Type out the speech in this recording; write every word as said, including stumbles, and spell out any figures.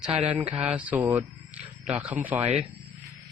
ชาดันคาสูตร ดอกคำฝอย